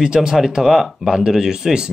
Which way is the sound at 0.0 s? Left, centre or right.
Centre.